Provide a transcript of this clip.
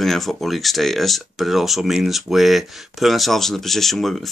Our Football League status, but it also means we're putting ourselves in the position where we can